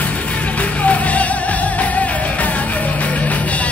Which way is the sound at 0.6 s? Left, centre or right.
Left.